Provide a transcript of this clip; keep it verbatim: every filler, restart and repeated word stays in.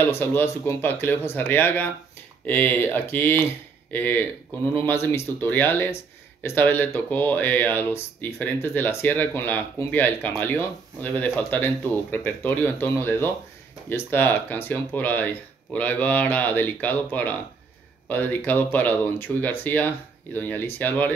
Los saluda su compa Cleofas Arriaga, eh, aquí eh, con uno más de mis tutoriales. Esta vez le tocó eh, a los diferentes de la sierra con la cumbia El Camaleón. No debe de faltar en tu repertorio en tono de do. Y esta canción por ahí, por ahí va delicado para, va dedicado para don Chuy García y doña Alicia Álvarez.